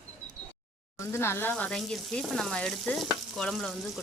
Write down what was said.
வந்து நல்லா வதங்கிருச்சு. இப்போ நம்ம எடுத்து குழம்புல வந்து.